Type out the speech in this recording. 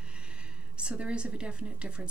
So there is a definite difference.